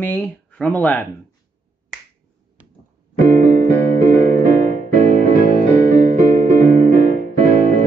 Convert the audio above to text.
Me from Aladdin.